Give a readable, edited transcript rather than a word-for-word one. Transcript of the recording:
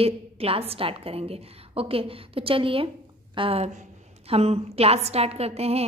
Class start करेंगे। Okay, तो चलिए हम क्लास स्टार्ट करते हैं।